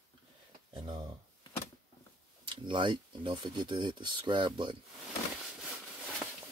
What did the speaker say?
And like, and don't forget to hit the subscribe button.